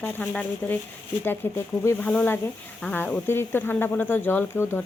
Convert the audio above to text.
ঠান্ডার ভিতরে পিঠা খেতে খুবই ভালো লাগে। আর অতিরিক্ত ঠান্ডা পড়লে তো জল কেউ ধরতে।